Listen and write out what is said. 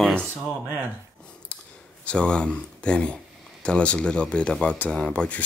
Yes, oh man. So, Demi, tell us a little bit about.